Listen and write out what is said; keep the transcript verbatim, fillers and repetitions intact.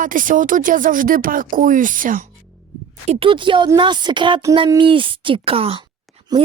Отут я завжди паркуюся. І тут є одна секретна містика. Мені